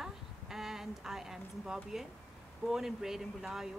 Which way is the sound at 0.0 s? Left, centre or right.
Centre.